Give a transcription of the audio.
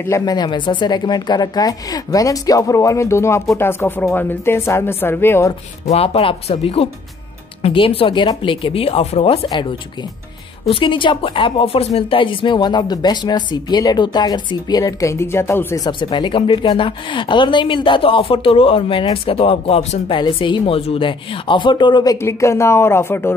Lab मैंने हमेशा से रेकमेंड कर रखा है। वेनेट्स के ऑफर वॉल में दोनों आपको task offer wall मिलते हैं, साथ में सर्वे और वहां पर आप सभी को गेम्स वगैरह प्ले के भी offer walls add हो चुके हैं। उसके नीचे आपको ऐप ऑफर्स मिलता है, जिसमें one of the best मेरा CPL add होता है। अगर CPL add कहीं दिख जाता है उसे सबसे पहले कंप्लीट करना, अगर नहीं मिलता है तो ऑफर टोरो और मैनर्स का तो आपको ऑप्शन पहले से ही मौजूद है। ऑफर टोरो पे क्लिक करना और ऑफर टोरो।